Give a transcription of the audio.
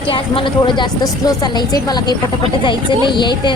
की आज मला थोडं जास्त स्लो चालायचं आहे, मला काही पटापट जायचं नाही आहे. ते.